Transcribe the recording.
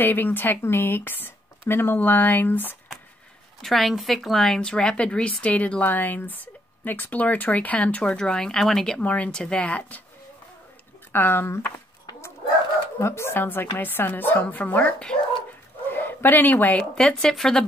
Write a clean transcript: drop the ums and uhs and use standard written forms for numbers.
Saving techniques, minimal lines, trying thick lines, rapid restated lines, exploratory contour drawing. I want to get more into that. Whoops, sounds like my son is home from work. But anyway, that's it for the